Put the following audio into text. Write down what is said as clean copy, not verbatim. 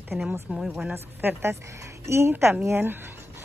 Tenemos muy buenas ofertas y también.